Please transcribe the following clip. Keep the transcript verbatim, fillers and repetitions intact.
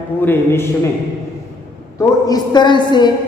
पूरे विश्व में। तो इस तरह से।